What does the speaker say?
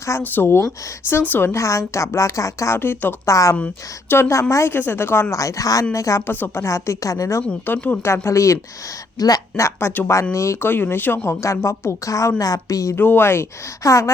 ข้างสูง ซึ่งสวนทางกับราคาข้าวที่ตกต่ำจนทำให้เกษตรกรหลายท่านนะคะประสบปัญหาติดขัดในเรื่องของต้นทุนการผลิต และณปัจจุบันนี้ก็อยู่ในช่วงของการเพาะปลูกข้าวนาปีด้วย หาก